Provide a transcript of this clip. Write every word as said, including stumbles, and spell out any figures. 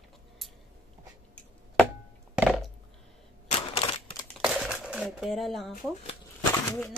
May pera lang ako. Uwi na.